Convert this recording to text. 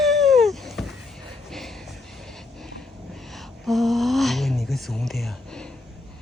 ก โอ้ย โอ้ย นี่คือสูงแท้